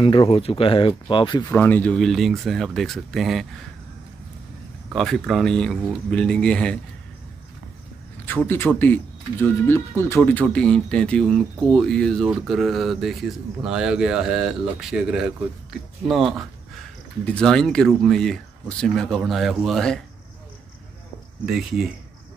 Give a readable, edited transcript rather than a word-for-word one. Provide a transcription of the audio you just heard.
हो चुका है। काफ़ी पुरानी जो बिल्डिंग्स हैं आप देख सकते हैं, काफ़ी पुरानी वो बिल्डिंगें हैं। छोटी छोटी जो बिल्कुल छोटी छोटी ईंटें थी उनको ये जोड़कर देखिए बनाया गया है। लक्ष्य गृह को कितना डिज़ाइन के रूप में ये उस समय का बनाया हुआ है। देखिए।